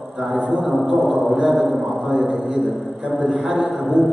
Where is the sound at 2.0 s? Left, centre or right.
Centre.